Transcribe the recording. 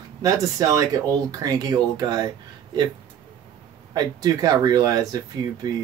Not to sound like an old cranky old guy, if I do kind of realize if you be